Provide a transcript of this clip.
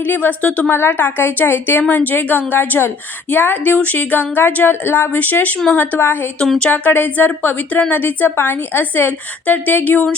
पहिली वस्तू तुम्हाला टाकायची आहे ते म्हणजे गंगाजल. या दिवशी गंगाजलला विशेष महत्त्व आहे. तुमच्याकडे जर पवित्र नदीचं पाणी असेल तर ते घेऊन.